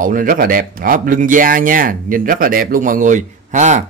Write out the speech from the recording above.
Nên rất là đẹp. Đó, lưng da nha, nhìn rất là đẹp luôn mọi người ha.